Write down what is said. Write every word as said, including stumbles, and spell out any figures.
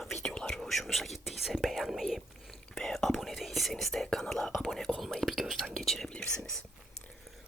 Videolar hoşunuza gittiyse beğenmeyi ve abone değilseniz de kanala abone olmayı bir gözden geçirebilirsiniz.